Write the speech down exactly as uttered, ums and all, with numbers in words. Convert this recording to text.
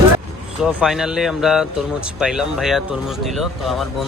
So finally আমরা তরমুজ পাইলাম, ভাইয়া তরমুজ দিল। তো আমার বন্ধু।